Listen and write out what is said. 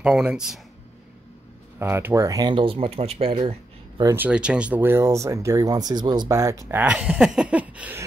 Components to where it handles much, much better. Eventually changed the wheels, and Gary wants these wheels back.